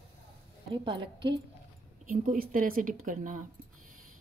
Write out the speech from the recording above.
अरे पालक के इनको इस तरह से डिप करना आप।